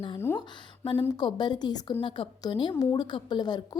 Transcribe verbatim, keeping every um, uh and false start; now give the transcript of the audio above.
మనం కొబ్బరి తీసుకున్న కప్తోనే మూడు కప్పుల వరకు.